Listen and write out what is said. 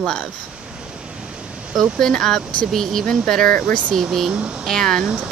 Love. Open up to be even better at receiving and